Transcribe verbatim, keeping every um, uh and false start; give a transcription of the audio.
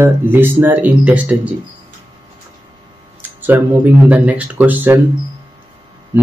Listener in TestNG. So I'm moving on the next question.